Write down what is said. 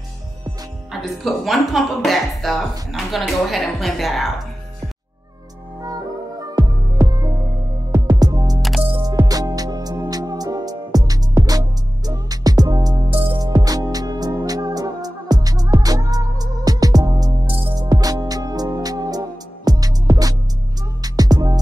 I just put one pump of that stuff, and I'm gonna go ahead and blend that out.